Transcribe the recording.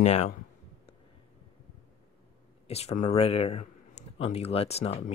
Now is from a Redditor on the Let's Not